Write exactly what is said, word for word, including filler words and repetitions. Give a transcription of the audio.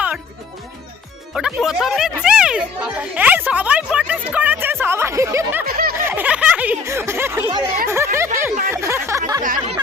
ওটা প্রথম নিচ্ছিস? এই সবাই প্রটেস্ট করেছে, সবাই। এই।